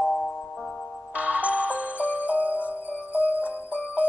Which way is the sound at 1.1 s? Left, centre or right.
Right.